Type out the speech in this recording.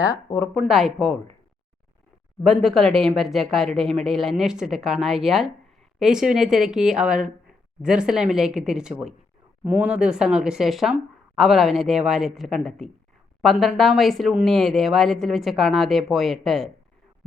ഉറപ്പുണ്ടായപ്പോൾ ബന്ധുക്കളുടെയും പരിചയക്കാരുടെയും ഇടയിൽ അന്വേഷിച്ചിട്ട് കാണായികയാൽ യേശുവിനെ തിരക്കി അവർ ജെറുസലേമിലേക്ക് തിരിച്ചുപോയി. 3 ദിവസങ്ങൾക്ക് ശേഷം അവർ അവനെ ദേവാലയത്തിൽ കണ്ടെത്തി. 12-ാം വയസ്സിൽ ഉണ്ണിയെ ദേവാലയത്തിൽ വെച്ച് കാണാതെ പോയിട്ട്.